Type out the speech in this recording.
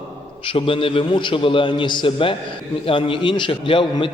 Щоб не вимучували ані себе, ані інших для.